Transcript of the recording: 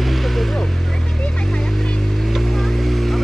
Entendeu? Percebi, mas sai da frente.